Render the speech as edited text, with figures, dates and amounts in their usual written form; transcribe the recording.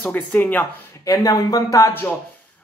Che segna e andiamo in vantaggio.